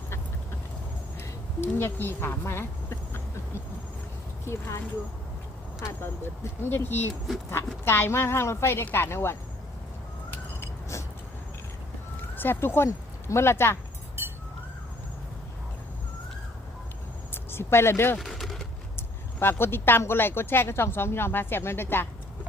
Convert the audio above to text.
มึงอย่าขี่ขามมานะ ขี่ผ่านอยู่ ผ่านตอนเบิด มึงจะขี่ขากายมาทางรถไฟได้กาดนะวัน แซ่บทุกคนเมื่อละจ้ะ สิไปละเด้อ ฝากกดติดตามกดไลค์กดแชร์กดช่องสองพี่น้องพาแซ่บนั่นเด้อจ้ะ